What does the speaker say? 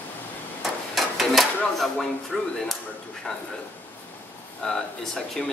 The material that went through the number 200 is accumulated.